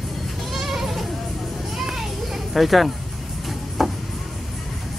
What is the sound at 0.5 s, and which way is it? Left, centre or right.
Goat, centre.